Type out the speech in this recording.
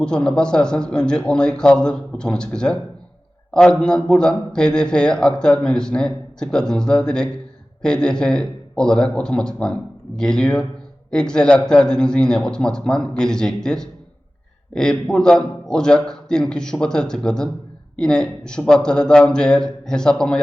Butonuna basarsanız önce onayı kaldır butonu çıkacak. Ardından buradan PDF'ye aktar menüsüne tıkladığınızda direkt PDF olarak otomatikman geliyor. Excel aktar dediğinizde yine otomatikman gelecektir. Buradan Ocak, diyelim ki Şubat'a tıkladım. Yine Şubat'ta da daha önce eğer hesaplama